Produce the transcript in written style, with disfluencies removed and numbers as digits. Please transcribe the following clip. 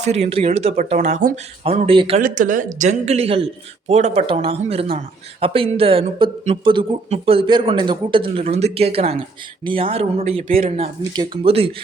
என்று எழுதப்பட்டவனாகவும் அவனுடைய கழுத்தில் ஜங்கிலிகள் போடப்பட்டவனாகவும் இருந்தானாம். அப்போ இந்த 30 பேர் கொண்ட இந்த கூட்டத்தினர்கள் வந்து கேட்குறாங்க, நீ யார், உன்னுடைய பேர் என்ன அப்படின்னு கேட்கும்போது,